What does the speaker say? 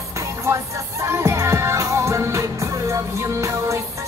Once the sundown, when we pull up, you know it's a